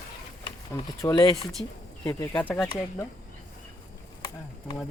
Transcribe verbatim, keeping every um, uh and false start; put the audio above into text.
আমি তো চলে এসেছি পেঁপের কাছাকাছি একদম। হ্যাঁ, তোমাদের।